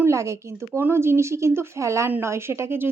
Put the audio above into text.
লাগে কিন্তু কোনো জিনিসই কিন্তু ফেলার নয়, সেটাকে।